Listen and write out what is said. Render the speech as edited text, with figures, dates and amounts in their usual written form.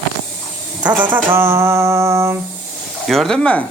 Ta ta ta tam. Gördün mü?